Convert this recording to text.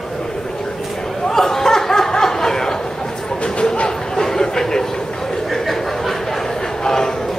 Read your email. You know, it's notification.